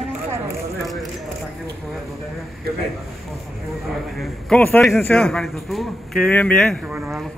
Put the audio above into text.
¿Cómo está, licenciado? Hermanito, ¿tú? Qué bien, bien. Qué bueno, me da gusto.